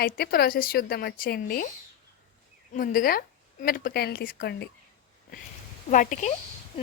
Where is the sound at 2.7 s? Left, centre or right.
Left.